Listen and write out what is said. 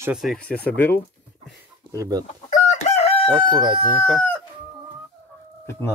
Сейчас я их все соберу. Ребят, аккуратненько. 15.